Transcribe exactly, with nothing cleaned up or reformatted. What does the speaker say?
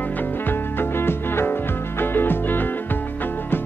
(no speech)